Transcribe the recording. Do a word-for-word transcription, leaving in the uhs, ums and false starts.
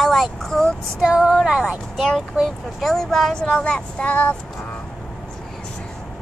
I like Cold Stone. I like Dairy Queen for dilly bars and all that stuff. Uh-huh.